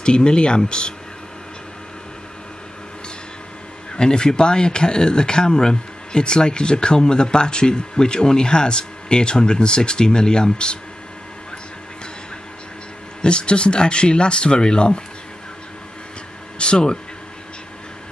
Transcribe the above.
Milliamps. And if you buy the camera, it's likely to come with a battery which only has 860 milliamps. This doesn't actually last very long. So